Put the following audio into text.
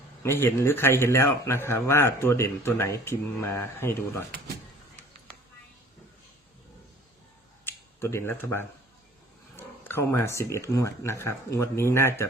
ไม่เห็นหรือใครเห็นแล้วนะครับ ว่าตัวเด่นตัวไหนพิมพ์มาให้ดูหน่อย ตัวเด่นรัฐบาล เข้ามา 11 งวดนะครับ งวดนี้น่าจะ